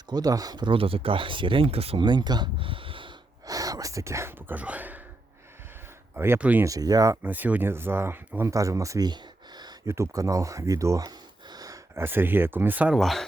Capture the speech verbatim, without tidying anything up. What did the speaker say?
Шкода, природа така сіренька, сумненька. Ось таке покажу. Але я про інше. Я на сьогодні завантажив на свій YouTube канал відео Сергія Комісарова.